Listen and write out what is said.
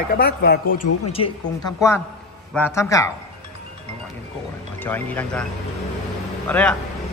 Các bác và cô chú anh chị cùng tham quan và tham khảo. Gọi đến cỗ này, chờ anh đi đang ra. Ở đây ạ.